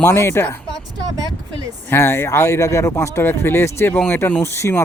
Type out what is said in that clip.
মানে এটা পাঁচটা ব্যাগ ফেলে এসেছে। হ্যাঁ, এর আগে আরও 5টা ব্যাগ ফেলে এসছে এবং এটা নস্যি।